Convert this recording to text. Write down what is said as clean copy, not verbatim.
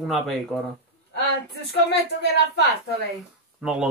Una pecora. Ah, scommetto che l'ha fatto lei. Non lo